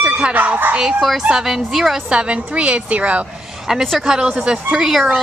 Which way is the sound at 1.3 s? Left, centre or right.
Centre.